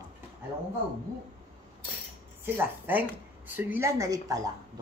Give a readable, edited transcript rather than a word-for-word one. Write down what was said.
Alors on va au bout. C'est la fin. Celui-là n'allait pas là.